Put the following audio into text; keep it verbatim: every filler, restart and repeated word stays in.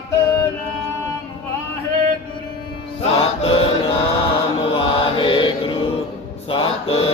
Satnam Waheguru. Satnam Waheguru. Sat.